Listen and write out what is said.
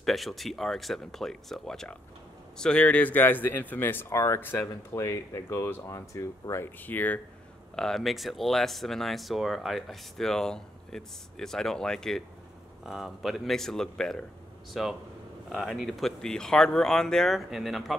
Specialty RX-7 plate, so watch out. So here it is, guys, the infamous RX-7 plate that goes onto right here. It makes it less of an eyesore. I still, I don't like it, but it makes it look better. So I need to put the hardware on there, and then I'm probably